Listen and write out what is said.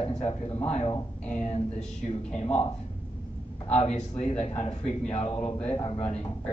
Seconds after the mile, and the shoe came off. Obviously, that kind of freaked me out a little bit. I'm running.